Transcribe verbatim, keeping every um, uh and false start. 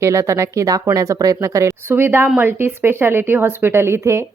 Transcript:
केलं तर नक्की दाखवण्याचा प्रयत्न करेल. सुविधा multi speciality hospital इथे.